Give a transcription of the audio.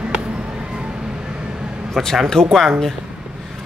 Phát sáng thấu quang nha.